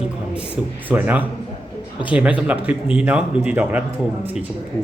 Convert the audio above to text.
มีความสุขสวยเนาะ โอเคไหมสำหรับคลิปนี้เนาะดูดีดอกลั่นทมสีชมพู